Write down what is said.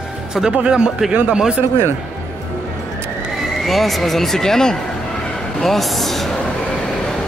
Só deu pra ver pegando da mão e saindo correndo. Nossa, mas eu não sei quem é não. Nossa.